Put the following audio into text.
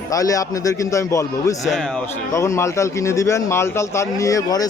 তাহলে আপনাদের কিন্তু আমি বলবো, বুঝছেন? হ্যাঁ, অবশ্যই। তখন মালটাল কিনে দিবেন, মালটাল তার নিয়ে ঘরে।